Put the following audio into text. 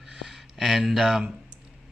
And